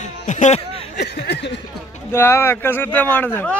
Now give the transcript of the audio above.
Driver कसूते माणस है।